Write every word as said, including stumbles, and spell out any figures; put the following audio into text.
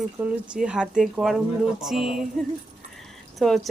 লুচি, হাতে গরম লুচি। তো।